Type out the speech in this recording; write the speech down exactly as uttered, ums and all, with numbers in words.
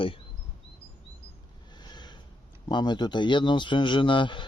Mamy tutaj jedną sprężynę.